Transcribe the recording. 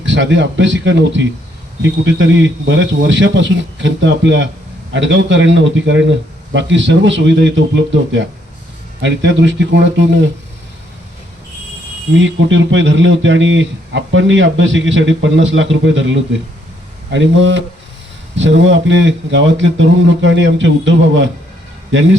साधी अभ्यासिका नव्हती. ही कुठेतरी बऱ्याच वर्षापासून खंत आपल्या आडगावकरांना होती, कारण बाकी सर्व सुविधा इथं उपलब्ध होत्या. आणि त्या दृष्टिकोनातून मी 1 कोटी रुपये धरले होते आणि आपणही अभ्यासिकेसाठी 50 लाख रुपये धरले होते. आणि मग सर्व आपले गावातले तरुण लोक आणि आमचे उद्धव बाबा यांनी.